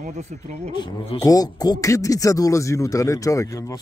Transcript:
Samo da se provlači. Ko krtica da ulazi unutra, ne čovek.